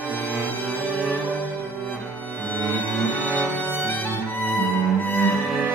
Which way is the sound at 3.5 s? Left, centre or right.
Left.